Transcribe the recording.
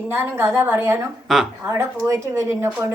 തിന്നാനും കഥ പറയാനും അവിടെ പോയിട്ട് ഇവര് എന്നെ കൊണ്ട്.